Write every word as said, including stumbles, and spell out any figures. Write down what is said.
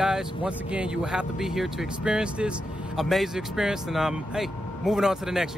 Guys, once again, you will have to be here to experience this amazing experience. And um, hey, moving on to the next.